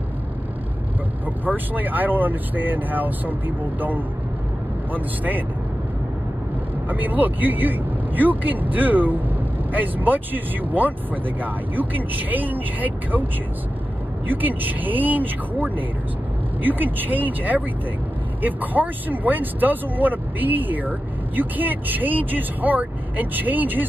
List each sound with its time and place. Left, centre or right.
1.2 s speech: right
6.9 s speech: right
14.2 s speech: right